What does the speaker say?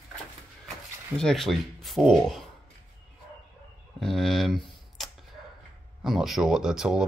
There's actually four. I'm not sure what that's all